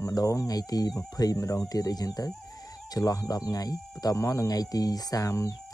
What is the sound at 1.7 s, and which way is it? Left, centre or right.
Speech, left.